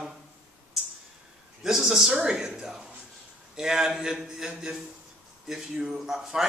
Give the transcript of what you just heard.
This is a surrogate, though, and if you find